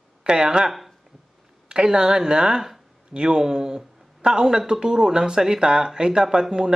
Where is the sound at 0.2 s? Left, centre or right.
Centre.